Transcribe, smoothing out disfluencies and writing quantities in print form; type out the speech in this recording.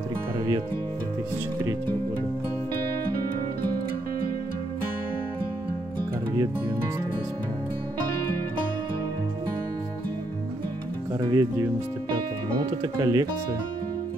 Корвет 2003 года. Корвет 98-го. Корвет 95-го. Ну вот это коллекция.